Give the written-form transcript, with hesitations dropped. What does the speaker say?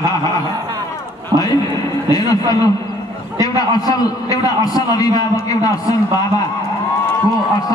है। हेर्नुहोस् त लु, एउटा असल अभिभावक, एउटा असल बाबाको असल।